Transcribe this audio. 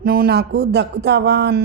నువ్వు నాకు దక్కుతావా?